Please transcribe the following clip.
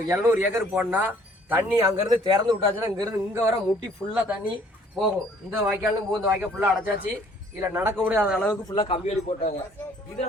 700 acre போனால் தண்ணி அங்கேருந்து திறந்து விட்டாச்சுன்னா இங்கேருந்து இங்கே வர முட்டி ஃபுல்லாக தண்ணி போகும். இந்த வாய்க்காலும் போகும். இந்த வாய்க்கால் ஃபுல்லாக அடைச்சாச்சு. இதில் நடக்க முடியாத அளவுக்கு ஃபுல்லாக கம்பி வேலி போட்டாங்க. இதில்.